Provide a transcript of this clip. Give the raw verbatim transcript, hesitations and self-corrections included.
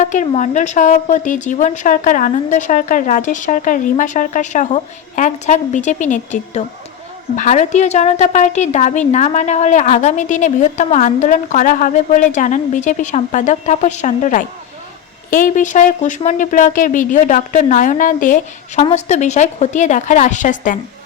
ব্লকের মণ্ডল সভাপতি জীবন সরকার, আনন্দ সরকার, রাজেশ সরকার, রীমা সরকার সহ এক ঝাঁক বিজেপি নেতৃত্ব। ভারতীয় জনতা পার্টির দাবি না মানা হলে আগামী দিনে বৃহত্তম আন্দোলন করা হবে বলে জানান বিজেপি সম্পাদক তাপস চন্দ্র রায়। এই বিষয়ে কুশমন্ডি ব্লকের বিডিও ডক্টর নয়না দে সমস্ত বিষয় খতিয়ে দেখার আশ্বাস দেন।